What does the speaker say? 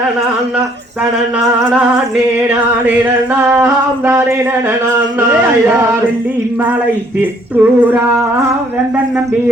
நானா தனநானே நானே நன்னாம் தானே நன்னாயார். வெள்ளி மலை சிற்றூரா வெந்தன் நம்பி.